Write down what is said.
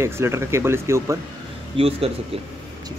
Accelerator का cable इसके ऊपर यूज़ कर सके, ठीक।